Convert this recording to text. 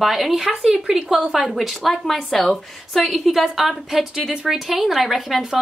It only has to be a pretty qualified witch like myself. So if you guys aren't prepared to do this routine, then I recommend following